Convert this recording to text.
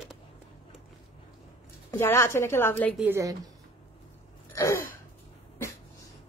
যারা আছেন একটা লাভ লাইক দিয়ে যান।